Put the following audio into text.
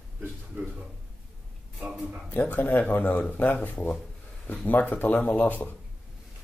Dus het gebeurt gewoon. Laat maar gaan. Je hebt geen ego nodig, nergens voor. Het maakt het alleen maar lastig.